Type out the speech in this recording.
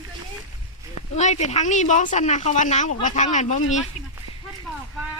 เอ้ยไปทางนี้บอกสันนะเขาว่านางบอกว่าทางนั้นบ่มี ท่านบอกว่า